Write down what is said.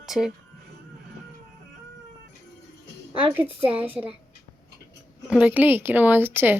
আর কিছু যায় আসে না। দেখলি কিরম আওয়াজ হচ্ছে?